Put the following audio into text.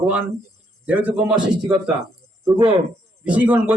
ভগবান যেহেতু ব্রহ্মা সৃষ্টিকর্তা, তবুও ঋষিগণ।